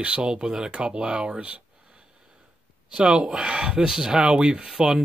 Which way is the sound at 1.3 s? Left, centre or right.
Right.